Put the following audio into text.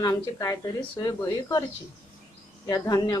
आमची काय तरी सोय बरी करची. या धन्यवाद.